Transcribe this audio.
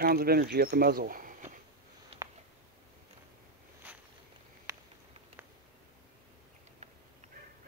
Pounds of energy at the muzzle.